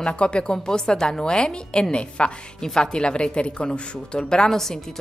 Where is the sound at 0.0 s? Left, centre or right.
Left.